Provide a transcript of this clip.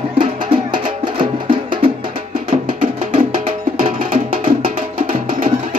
(no speech)